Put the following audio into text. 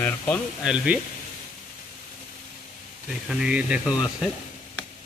Aircon LB. তো এখানে লেখাও আছে।